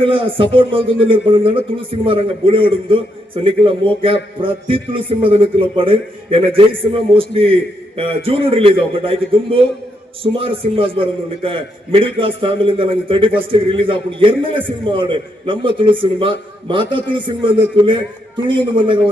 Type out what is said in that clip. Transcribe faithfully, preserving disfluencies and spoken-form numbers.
Support ಮಲ್ತೊಂದು ಪಂಡ Tulu cinema ರಂಗ ಬುಲೆ ಉಡುಂದು. So ನಿಕ್ಲ ಮೋಕೆ ಪ್ರತಿ ತುಳು ಸಿನಿಮಾದ ಮಿತ್ತಲ ಒಪ್ಪಡೆ. ಎನ್ನ ಜೈ cinema mostly June release ಆವು, ಬಟ್ ಐಕೆ ದುಂಬು ಸುಮಾರು ಸಿನಿಮಾಸ್ ಬರೋದು. Middle class family ನಂಗೆ thirty first release ಆಪುಂಡು. ಎರಡನೇ ಸಿನಿಮಾ ಆಡೆ ನಮ್ಮ ತುಳು ಸಿನಿಮಾ. ಮಾತಾ ತುಳು ಸಿನಿಮಾ ತುಲೆ ತುಳು ಒಂದು ಬಂದಾಗ.